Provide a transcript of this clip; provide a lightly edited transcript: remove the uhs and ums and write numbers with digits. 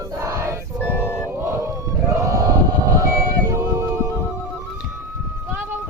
Слава.